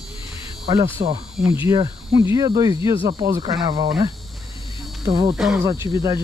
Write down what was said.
Olha só, um dia, 2 dias após o carnaval, né? Então voltamos à atividade.